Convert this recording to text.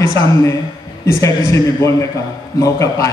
सामने इसका विषय में बोलने का मौका पाया।